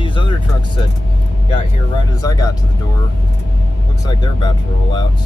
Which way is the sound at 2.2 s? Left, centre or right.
Centre.